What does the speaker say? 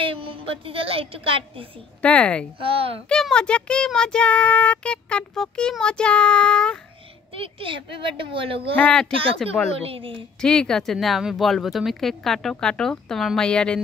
এই মোমবাতি জ্বালা একটু কাটতেছি। তাই? হ্যাঁ। কি মজা, কি মজা, কেক কাটবো, কি মজা। তুমি একটু হ্যাপি বার্থডে বলো গো। হ্যাঁ ঠিক আছে, বলবো। ঠিক আছে, না আমি বলবো, তুমি কেক কাটো কাটো, তোমার মাইয়ারে।